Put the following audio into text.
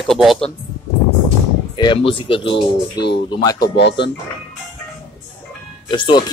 Michael Bolton. É a música do Michael Bolton. Eu estou aqui.